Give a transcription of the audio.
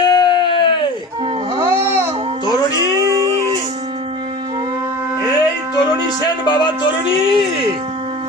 তরুণী, এই তরুণী সেন বাবা, তরুণী।